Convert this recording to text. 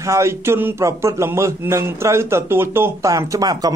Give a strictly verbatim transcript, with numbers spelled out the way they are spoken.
ហើយជនប្រព្រឹត្តល្មើសនឹងត្រូវទទួលទោសតាមច្បាប់។